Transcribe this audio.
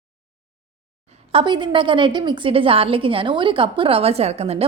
അപ്പോൾ ഇതുണ്ടാക്കാനായിട്ട് മിക്സിയുടെ ജാറിലേക്ക് ഞാൻ 1 കപ്പ് റവ ചേർക്കുന്നുണ്ട്.